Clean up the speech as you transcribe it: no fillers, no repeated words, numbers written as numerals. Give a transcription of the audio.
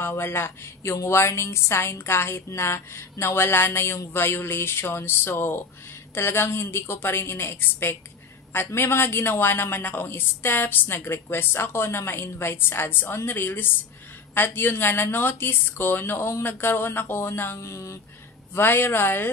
Nawawala yung warning sign kahit na nawala na yung violation. So, talagang hindi ko pa rin ine-expect. At may mga ginawa naman akong steps, nag-request ako na ma-invite sa Ads on Reels. At yun nga, na-notice ko noong nagkaroon ako ng viral.